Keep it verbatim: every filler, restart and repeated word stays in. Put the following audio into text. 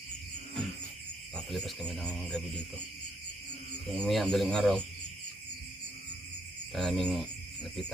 Papalipas kami ng gabi dito. So mamaya, madaling araw, tayo naming lapitan.